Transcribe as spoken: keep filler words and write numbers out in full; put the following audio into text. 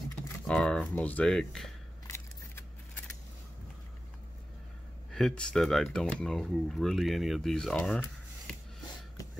Our mosaic hits that I don't know who really any of these are.